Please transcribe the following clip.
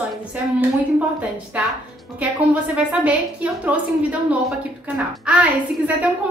Isso é muito importante, tá? Porque é como você vai saber que eu trouxe um vídeo novo aqui pro canal. Ah, e se quiser ter um